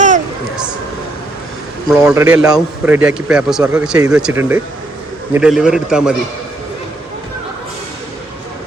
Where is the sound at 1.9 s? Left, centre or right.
Centre.